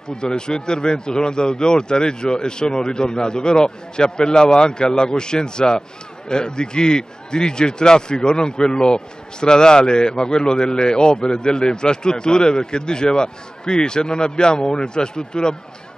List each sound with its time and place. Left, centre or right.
0.4 s a man's voice: left